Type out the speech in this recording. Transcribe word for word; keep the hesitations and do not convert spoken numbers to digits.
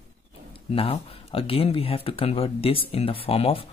Now again we have to convert this in the form of